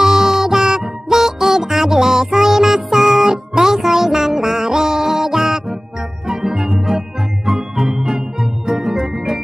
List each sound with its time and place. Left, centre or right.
0.0 s music: centre
3.3 s music: right
3.7 s music: centre
7.4 s organ: centre